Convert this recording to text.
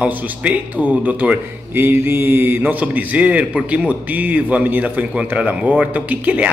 O suspeito, doutor, ele não soube dizer por que motivo a menina foi encontrada morta, o que que ele